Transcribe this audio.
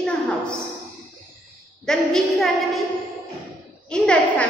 In a house. Then big family. In that family.